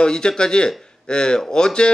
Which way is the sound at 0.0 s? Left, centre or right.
Left.